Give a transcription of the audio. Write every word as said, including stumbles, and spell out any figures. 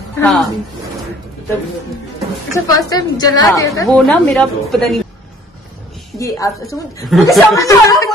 हाँ, तो अच्छा, फर्स्ट टाइम जला दिया था। हाँ, वो ना मेरा पता नहीं, ये आप मुझे समझ नहीं आ रहा।